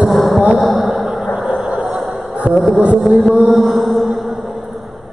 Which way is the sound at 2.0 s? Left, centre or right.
Centre.